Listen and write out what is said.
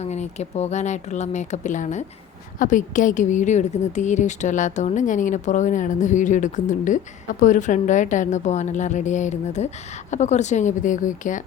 അങ്ങനെയൊക്കെ പോകാനായിട്ടുള്ള മേക്കപ്പിലാണ്. അപ്പോൾ ഇക്കായ്ക്ക് വീഡിയോ എടുക്കുന്നത് തീരെ ഇഷ്ടമല്ലാത്തതുകൊണ്ട് ഞാനിങ്ങനെ പുറകിന് നടന്ന് വീഡിയോ എടുക്കുന്നുണ്ട്. അപ്പോൾ ഒരു ഫ്രണ്ടുമായിട്ടായിരുന്നു പോകാനെല്ലാം റെഡിയായിരുന്നത്. അപ്പോൾ കുറച്ച് കഴിഞ്ഞപ്പോഴത്തേക്കും ഇക്ക